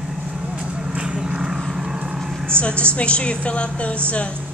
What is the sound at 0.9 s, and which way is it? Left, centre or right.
Vehicle, centre.